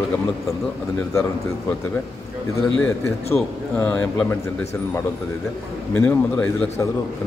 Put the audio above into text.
ಗಮನಕ್ಕೆ ತಂದು ಅದು ನಿರ್ಧಾರವನ್ನು ತೆಗೆದುಕೊಳ್ತೇವೆ. ಇದರಲ್ಲಿ ಅತಿ ಹೆಚ್ಚು ಎಂಪ್ಲಾಯ್ಮೆಂಟ್ ಜನ್ರೇಷನ್ ಮಾಡುವಂಥದ್ದಿದೆ. ಮಿನಿಮಮ್ ಅಂದರೆ 5 ಲಕ್ಷ ಆದರೂ.